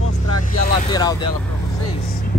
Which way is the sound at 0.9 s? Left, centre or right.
Centre.